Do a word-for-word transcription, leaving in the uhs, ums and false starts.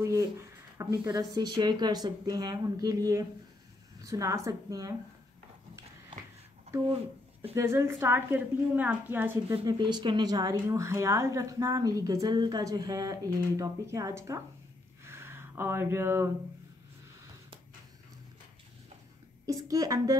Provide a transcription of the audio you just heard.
ये अपनी तरफ से शेयर कर सकते हैं, उनके लिए सुना सकते हैं। तो गज़ल स्टार्ट करती हूँ मैं आपकी आज खिदमत में पेश करने जा रही हूँ। ख़याल रखना मेरी गज़ल का जो है ये टॉपिक है आज का। और इसके अंदर।